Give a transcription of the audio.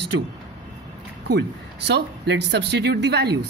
2. Cool. So let's substitute the values.